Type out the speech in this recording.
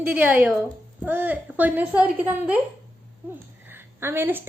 സുന്ദരിയായോ? പൊന്നൂസ് ഒരുക്കി തന്നത് അമ്മേനെ.